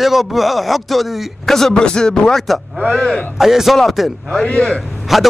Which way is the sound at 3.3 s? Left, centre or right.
Centre.